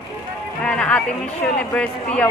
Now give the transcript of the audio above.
Ayan ang ating Miss Universe Pia.